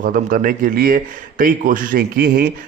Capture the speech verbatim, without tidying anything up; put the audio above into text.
ख़त्म करने के लिए कई कोशिशें की हैं।